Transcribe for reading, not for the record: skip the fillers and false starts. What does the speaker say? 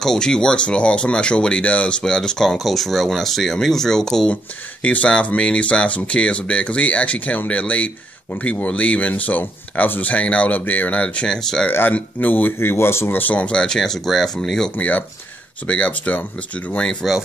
Coach, he works for the Hawks. I'm not sure what he does, but I just call him Coach Ferrell when I see him. He was real cool. He signed for me, and he signed some kids up there because he actually came there late when people were leaving. So I was just hanging out up there, and I had a chance. I knew who he was as soon as I saw him, so I had a chance to grab him, and he hooked me up. So big ups to Mr. Dwayne Ferrell.